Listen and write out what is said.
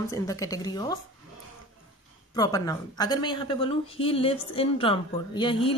In the category of proper noun. अगर मैं यहाँ पे बोलूँ he lives in Rampur या ही